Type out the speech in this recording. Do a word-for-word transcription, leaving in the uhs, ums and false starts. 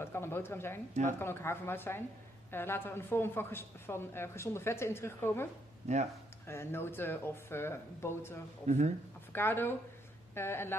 Het kan een boterham zijn, Ja. maar het kan ook havermout zijn. Uh, laat er een vorm van, gez- van uh, gezonde vetten in terugkomen. Ja. Uh, noten of uh, boter of Mhm. avocado. Uh, en laat